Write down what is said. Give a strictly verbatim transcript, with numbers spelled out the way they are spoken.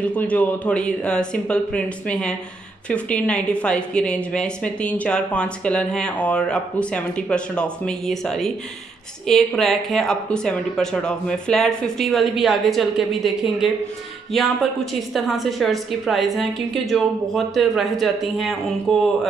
बिल्कुल जो थोड़ी सिंपल प्रिंट्स में हैं, fifteen ninety five की रेंज में। इसमें तीन चार पाँच कलर हैं और up to seventy percent off में ये सारी एक रैक है up to seventy percent off में। फ्लैट फिफ्टी वाली भी आगे चल के भी देखेंगे। यहाँ पर कुछ इस तरह से शर्ट्स की प्राइस हैं, क्योंकि जो बहुत रह जाती हैं उनको।